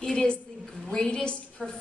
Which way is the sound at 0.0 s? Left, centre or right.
Centre.